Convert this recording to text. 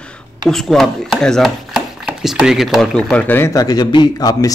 उसको आप as a spray के तौर पे ऊपर करें, ताकि जब भी आप।